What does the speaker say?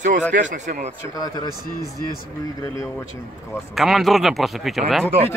Все успешно, все молодцы. В чемпионате России здесь выиграли, очень классно. Команда дружная просто, Питер, да? Ну,